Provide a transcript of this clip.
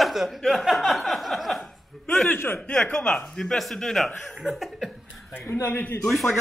Bitte schön. Hier, guck mal, die beste Döner. Guten Appetit. Durchfall.